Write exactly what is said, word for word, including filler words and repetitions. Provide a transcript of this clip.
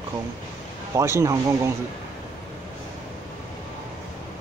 空，华信航空公司。